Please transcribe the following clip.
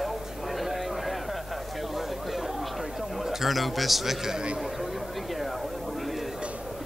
Kernow bys vykken, eh?